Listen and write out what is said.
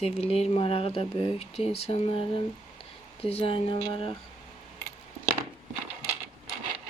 Sevilir, marağı da böyükdür insanların dizayn olaraq.